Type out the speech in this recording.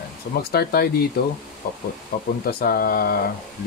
So mag-start tayo dito, papunta sa